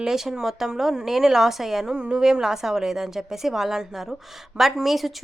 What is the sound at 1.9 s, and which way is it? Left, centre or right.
Speech, centre.